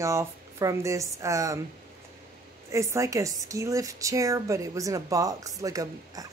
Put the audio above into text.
Off from this, it's like a ski lift chair, but it was in a box, like a